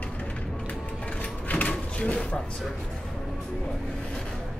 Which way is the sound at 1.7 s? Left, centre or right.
Centre.